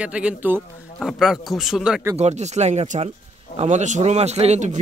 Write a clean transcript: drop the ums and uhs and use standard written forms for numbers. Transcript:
ক্ষেত্রে কিন্তু আপনার খুব সুন্দর একটা গর্জিয়াস লেহেঙ্গা চান, আমাদের শোরুম আসলে কিন্তু।